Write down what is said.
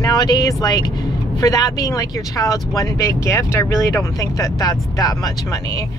Nowadays, like, for that being like your child's one big gift, I really don't think that that's that much money.